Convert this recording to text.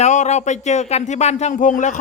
แล้วเราไปเจอกันที่บ้านช่างพงแล้ว